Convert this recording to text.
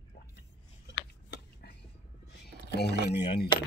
Don't get me, I need to.